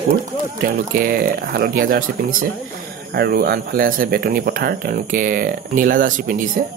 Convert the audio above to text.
তেওঁলোকে হালধীয়া জাৰ্চি পিন্ধিছে আৰু আনফালে আছে বেতনি পথাৰ, তেওঁলোকে নীলা জাৰ্চি পিন্ধিছে।